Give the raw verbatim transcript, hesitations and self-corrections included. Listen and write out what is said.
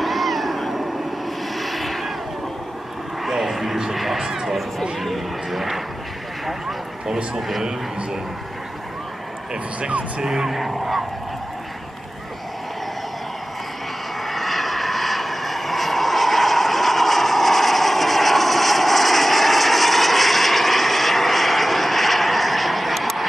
Ja, auch wie du schon sagst, die zweite Maschine, ein sehr tolles Modell, diese F sechzehn.